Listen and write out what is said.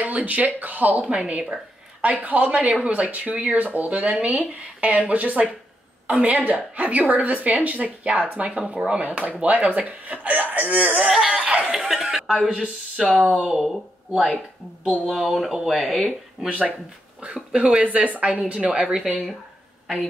I legit called my neighbor. I called my neighbor who was like 2 years older than me and was just like, Amanda, have you heard of this band? She's like, yeah, it's My Chemical Romance. Like, what? And I was like, I was just so like blown away and was just like, who is this? I need to know everything. I need